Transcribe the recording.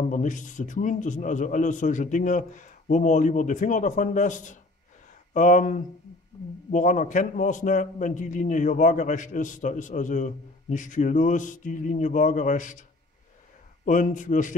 Haben wir nichts zu tun. Das sind also alles solche Dinge, wo man lieber die Finger davon lässt. Woran erkennt man es, ne? Wenn die Linie hier waagerecht ist, da ist also nicht viel los, die Linie waagerecht. Und wir stehen